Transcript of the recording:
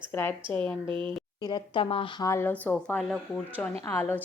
Subscribe చేయండి. తిలోత్తమ హాల్లో సోఫాలో కూర్చొని.